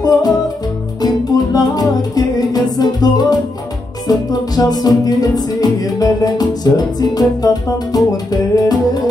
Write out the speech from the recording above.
Pot, timpul la cheie să întorc, să întorc ceasul vieții mele, să țin pe tata în putere.